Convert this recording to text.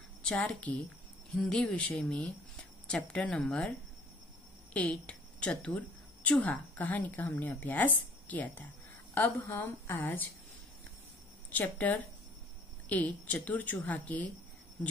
4 के हिंदी विषय में चैप्टर नंबर 8 चतुर चूहा कहानी का हमने अभ्यास किया था। अब हम आज चैप्टर 8 चतुर चूहा के।